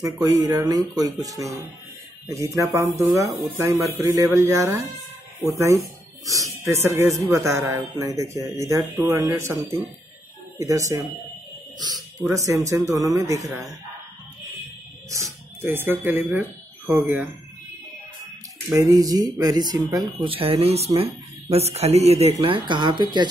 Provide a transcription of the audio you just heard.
इसमें कोई एरर नहीं, कोई कुछ नहीं है। जितना पंप दूंगा उतना ही मरकरी लेवल जा रहा है, उतना ही प्रेशर गेज भी बता रहा है उतना ही। देखिए इधर 200 समथिंग, इधर सेम, पूरा सेम सेम दोनों में दिख रहा है। तो इसका कैलिब्रेट हो गया। Very easy, very simple, कुछ है नहीं इसमें, बस खाली ये देखना है कहाँ पे क्या।